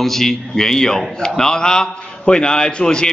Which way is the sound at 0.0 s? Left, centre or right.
Centre.